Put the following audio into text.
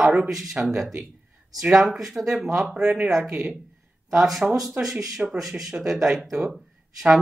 আরও বেশি সাংঘাতিক। শ্রীরামকৃষ্ণদেব মহাপ্রয়াণের আগে তার সমস্ত শিষ্য প্রশিষ্যদের দায়িত্ব স্বামী